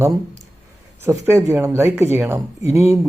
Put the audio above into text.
Subscribe ചെയ്യണം, like ചെയ്യണം. ഇനിയും.